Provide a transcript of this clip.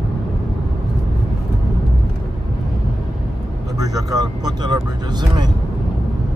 The bridge I call Potella Bridge, you see me?